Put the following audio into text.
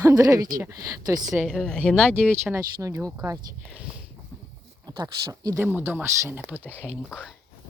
Олександровича, тобто Геннадійовича почнуть гукати. Так що йдемо до машини потихеньку.